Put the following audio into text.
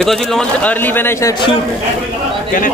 Because you launched early when I said shoot. Can I?